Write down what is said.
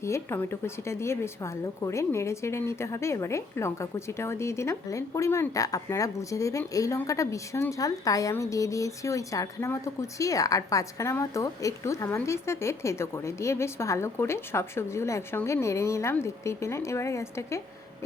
দিয়ে টমেটো কুচিটা দিয়ে বেশ ভালো করে নেড়ে চেড়ে নিতে হবে। এবারে লঙ্কা কুচিটাও দিয়ে দিলাম। ঝালের পরিমাণটা আপনারা বুঝে দেবেন। এই লঙ্কাটা ভীষণ ঝাল, তাই আমি দিয়ে দিয়েছি ওই 4খানা মতো কুচিয়ে আর 5খানা মতো একটু হামানদিস্তাতে থেতো করে দিয়ে বেশ ভালো করে সব সবজিগুলো একসঙ্গে নেড়ে নিলাম, দেখতেই পেলেন। এবারে গ্যাসটাকে